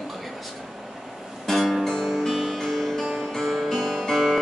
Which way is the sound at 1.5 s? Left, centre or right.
Centre.